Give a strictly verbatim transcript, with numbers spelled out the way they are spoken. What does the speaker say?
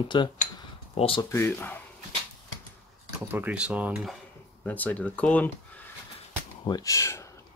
Also put copper grease on the inside of the cone, which